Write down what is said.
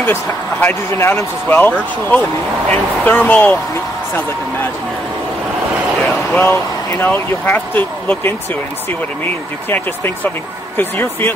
There's hydrogen atoms as well. Virtual to me. And thermal. Sounds like imaginary. Yeah, well, you know, you have to look into it and see what it means. You can't just think something, because you're feeling.